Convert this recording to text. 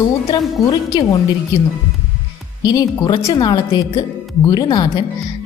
സൂത്രം കുറിക്കുകൊണ്ടിരിക്കുന്നു. ഇനി കുറച്ചു നാളത്തേക്ക് ഗുരുനാഥൻ.